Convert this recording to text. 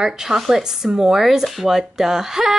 Dark chocolate s'mores, what the heck?